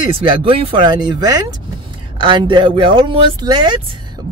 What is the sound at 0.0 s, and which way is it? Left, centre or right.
Speech, right.